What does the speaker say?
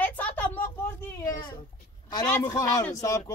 چهار تا مرغ بردی. الان می‌خوام هر صبر کن.